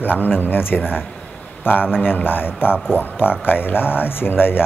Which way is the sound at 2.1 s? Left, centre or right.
Left.